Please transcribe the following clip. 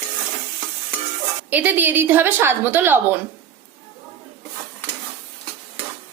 এতে দিয়ে দিতে হবে স্বাদ মতো লবণ।